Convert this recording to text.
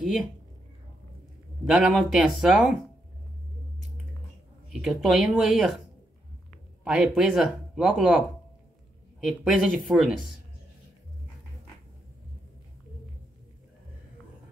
Aqui, dando a manutenção. E que eu tô indo aí para a represa logo logo. Represa de Furnas.